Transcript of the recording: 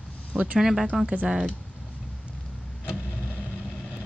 Well, turn it back on because I.